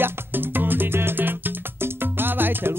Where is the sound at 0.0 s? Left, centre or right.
Right.